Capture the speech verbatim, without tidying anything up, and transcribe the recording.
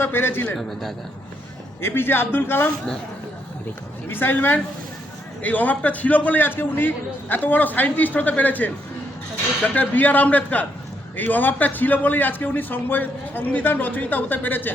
পেরেছিলেন। আমার দাদা। APJ Abdul Kalam, missile man, এই অভাবটা ছিল বলেই আজকে উনি এত বড় সায়েন্টিস্ট হতে পেরেছেন। ডক্টর বি আর আম্বেদকর, এই অভাবটা ছিল বলেই আজকে উনি সংবিধান রচয়িতা হতে পেরেছেন।